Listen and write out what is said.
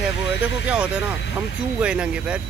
है वो है। देखो क्या होता है ना, हम क्यों गए नंगे पैर?